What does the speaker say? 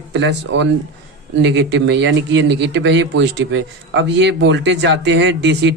Plus और negative में, यानी कि ये नेगेटिव है, ये पॉजिटिव है। अब ये वोल्टेज जाते हैं डीसी।